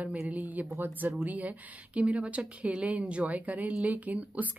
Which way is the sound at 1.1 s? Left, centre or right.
Right.